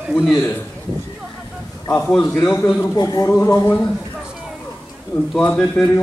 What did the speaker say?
Unire. A fost greu pentru poporul român în toate perioadele.